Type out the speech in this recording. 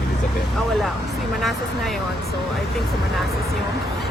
Elizabeth. Ah, wala. Si Manases ngayon. So, I think si Manases yung